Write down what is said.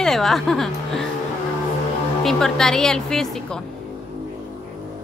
¿Va? ¿Te importaría el físico?